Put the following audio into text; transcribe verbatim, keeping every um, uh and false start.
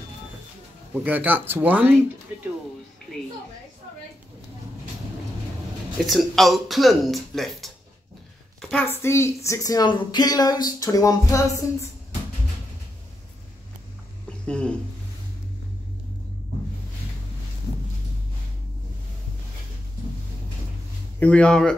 We'll go up to one. Mind the doors, please. It's an Oakland lift. Capacity sixteen hundred kilos, twenty-one persons. Hmm. Here we are at